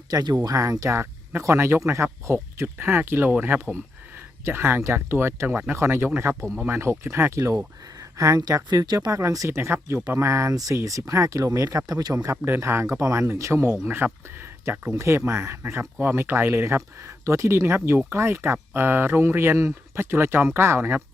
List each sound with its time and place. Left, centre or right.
0.1 s speech: right
8.2 s speech: right
9.0 s speech: right
9.6 s speech: right
14.9 s speech: right